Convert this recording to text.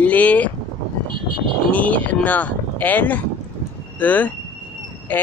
Lenina, L E.